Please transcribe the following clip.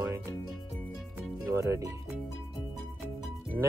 Point, you are ready.